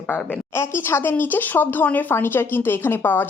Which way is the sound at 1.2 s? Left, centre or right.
Left.